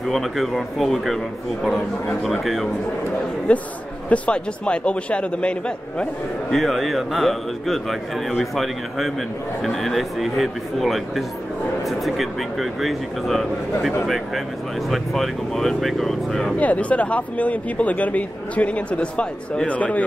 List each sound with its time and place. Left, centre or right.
0.0 s a man's voice: centre
3.5 s a man's voice: centre
6.5 s a man's voice: centre
16.5 s speech: left